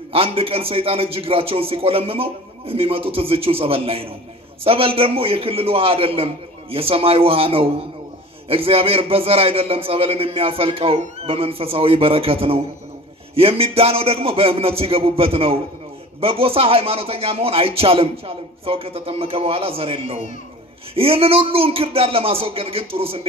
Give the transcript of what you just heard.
አንድ ቀን ሰይጣን እጅ እግራቸውን ሲቆለምመው የሚመጡት እዝችው ጸበል ላይ ነው። ጸበል ደግሞ የክልል ውሃ አይደለም፣ የሰማይ ውሃ ነው። እግዚአብሔር በዘር አይደለም ጸበልን የሚያፈልቀው፣ በመንፈሳዊ በረከት ነው። የሚዳነው ደግሞ በእምነት ሲገቡበት ነው። በጎሳ ሃይማኖተኛ መሆን አይቻልም። ሰው ከተጠመቀ በኋላ ዘር የለውም። ይህንን ሁሉ እንክርዳድ ለማስወገድ ግን ጥሩ ስንዴ።